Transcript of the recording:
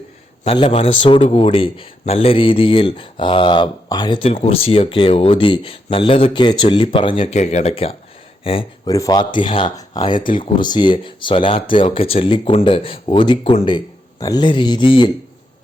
നല്ല മനസ്സോടുകൂടി നല്ല രീതിയിൽ ആയത്തുൽ കുർസിയൊക്കെ ഓതി നല്ലതൊക്കെ ചൊല്ലിപ്പറഞ്ഞൊക്കെ കിടക്കുക. ഒരു ഫാത്തിഹ, ആയത്തുൽ കുർസി, സ്വലാത്ത് ഒക്കെ ചൊല്ലിക്കൊണ്ട് ഓതിക്കൊണ്ട് നല്ല രീതിയിൽ.